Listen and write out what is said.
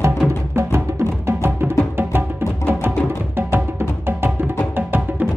(no speech)